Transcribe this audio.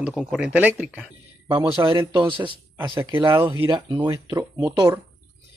Con corriente eléctrica. Vamos a ver entonces hacia qué lado gira nuestro motor.